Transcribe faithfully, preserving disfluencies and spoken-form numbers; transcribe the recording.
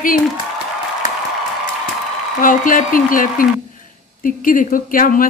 Wow, clapping clapping. टिक्की देखो क्या मस्त।